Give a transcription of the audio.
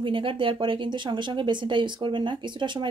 Vinegar দেওয়ার পরে কিন্তু সঙ্গে সঙ্গে বেসিনটা ইউজ করবেন না, কিছুটা সময়।